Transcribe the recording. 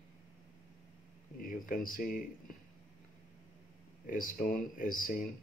You can see a stone is seen.